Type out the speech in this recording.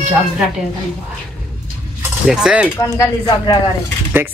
ঝগড়াটে। দেখছেন? কোন গালি ঝগড়া করে।